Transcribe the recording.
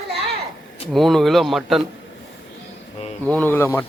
3 kilo mutton, 3 kilo mutton.